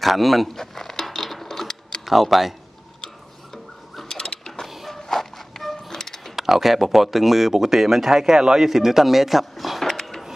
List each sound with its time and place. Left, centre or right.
0.0 s speech: centre
0.6 s a sound: centre
2.0 s speech: centre
4.1 s printer: centre
4.6 s walk: centre
4.9 s music: centre
6.3 s speech: centre